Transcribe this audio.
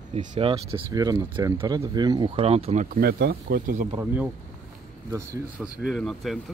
И сега ще свира на центъра, да видим охраната на кмета, който е забранил да се свири на център.